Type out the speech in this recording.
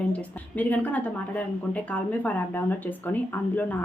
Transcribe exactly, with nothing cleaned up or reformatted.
చేస్తాను. మీరు కనుక నాతో మాట్లాడాలనుకుంటే call me for app download చేసుకొని అందులో నా.